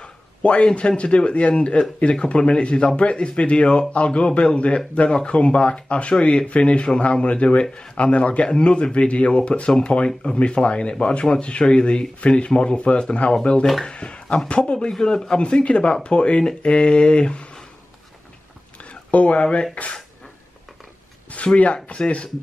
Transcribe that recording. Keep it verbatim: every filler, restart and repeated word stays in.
What I intend to do at the end, in a couple of minutes, is I'll break this video, I'll go build it, then I'll come back, I'll show you it finished on how I'm gonna do it, and then I'll get another video up at some point of me flying it. But I just wanted to show you the finished model first and how I build it. I'm probably gonna, I'm thinking about putting a O R X three axis.